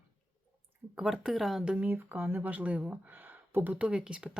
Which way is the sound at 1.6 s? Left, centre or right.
Centre.